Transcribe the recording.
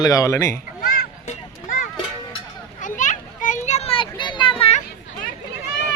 కావాలని.